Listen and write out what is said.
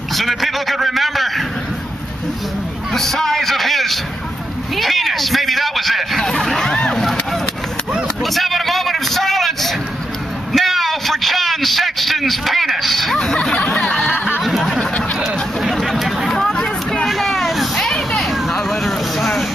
So that people could remember the size of his penis. Maybe that was it. Let's have a moment of silence now for John Sexton's penis. Fuck his penis. Not literally.